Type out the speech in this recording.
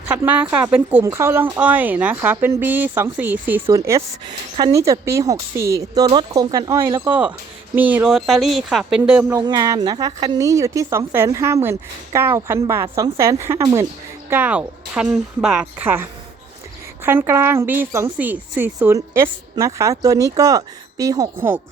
ถัดมาค่ะเป็นกลุ่มเข้าล่องอ้อยนะคะ เป็น B 2440S คันนี้จดปี 64 ตัวรถโครงกันอ้อยแล้วก็มีโรตารี่ค่ะ เป็นเดิมโรงงานนะคะ คันนี้อยู่ที่ 259,000 บาท 259,000 บาทค่ะ คันกลาง B 2440S นะคะ ตัวนี้ก็ปี 66